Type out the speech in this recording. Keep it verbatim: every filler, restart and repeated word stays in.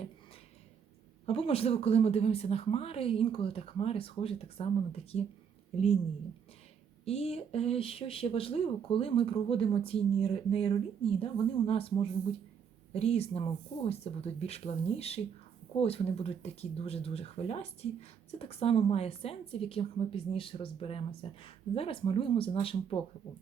Або, можливо, коли ми дивимося на хмари, інколи так хмари схожі так само на такі лінії. І що ще важливо, коли ми проводимо ці нейролінії, да, вони у нас можуть бути різними, у когось це будуть більш плавніші, у когось вони будуть такі дуже-дуже хвилясті. Це так само має сенси, в яких ми пізніше розберемося. Зараз малюємо за нашим покликом.